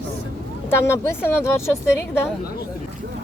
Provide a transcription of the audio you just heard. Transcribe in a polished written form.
Там написано 26 рік, да?